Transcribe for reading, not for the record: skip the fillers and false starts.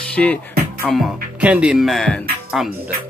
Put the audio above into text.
Shit. I'm a candy man. I'm the